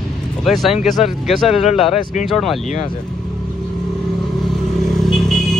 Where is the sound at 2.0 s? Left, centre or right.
Left.